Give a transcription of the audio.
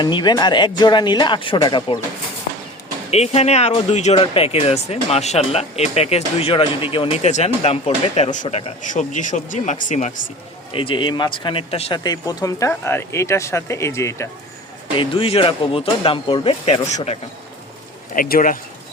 নিবেন, আর এক জোড়া নিলে 800 টাকা পড়বে। এইখানে আরও দুই জোড়ার প্যাকেজ আছে মার্শাল্লাহ। এই প্যাকেজ দুই জোড়া যদি কেউ নিতে চান দাম পড়বে 1300 টাকা। সবজি সবজি, মাক্সি মাক্সি। এই যে এই মাঝখানেরটার সাথে এই প্রথমটা, আর এইটার সাথে এই যে এটা, এই দুই জোড়া কবুতর দাম পড়বে 1300 টাকা। এক জোড়া।